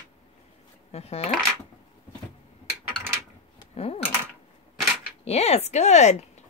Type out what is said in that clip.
Uh-huh. Oh. Yes, good.